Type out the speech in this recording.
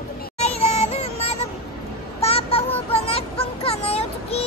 इधर हमारा पापा वो बना पंखा नहीं।